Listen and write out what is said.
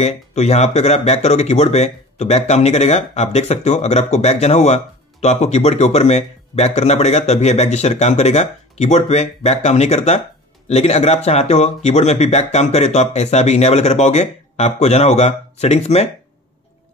तो यहाँ पे अगर आप बैक करोगे कीबोर्ड पे तो बैक काम नहीं करेगा, आप देख सकते हो। अगर आपको बैक जाना हुआ तो आपको कीबोर्ड के ऊपर में बैक करना पड़ेगा, तभी ये बैक जेस्चर काम करेगा। कीबोर्ड पे बैक काम नहीं करता। लेकिन अगर आप चाहते हो कीबोर्ड में भी बैक काम करे तो आप ऐसा भी इनेबल कर पाओगे। आपको जाना होगा सेटिंग्स में।